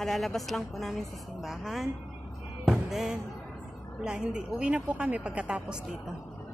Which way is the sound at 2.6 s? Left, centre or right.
Centre.